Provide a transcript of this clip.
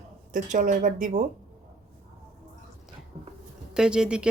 তো চলো এবার দিব। তো যেদিকে।